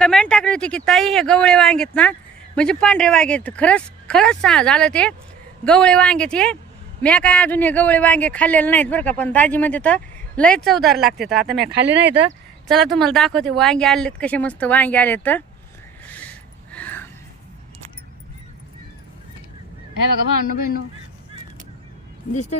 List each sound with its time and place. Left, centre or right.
0.0 s speech: centre
11.5 s speech: right
12.6 s speech: centre
16.1 s a sound: centre
22.3 s speech: left